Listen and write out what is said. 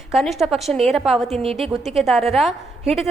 ಕನಿಷ್ಠ ಪಕ್ಷ ನೇರ ಪಾವತಿ ನೀಡಿ ಗುತ್ತಿಗೆದಾರರ ಹಿಡಿತ.